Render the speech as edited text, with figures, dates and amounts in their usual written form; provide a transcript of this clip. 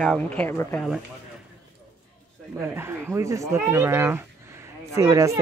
Dog and cat repellent. But we just looking around, see what else.